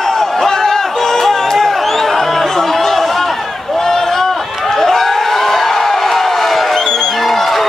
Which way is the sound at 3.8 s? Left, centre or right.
Centre.